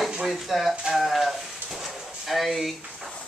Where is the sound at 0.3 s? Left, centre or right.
Centre.